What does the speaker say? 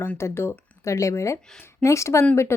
ಮಾಡುವಂಥದ್ದು ಕಡಲೆಬೇಳೆ. ನೆಕ್ಸ್ಟ್ ಬಂದುಬಿಟ್ಟು.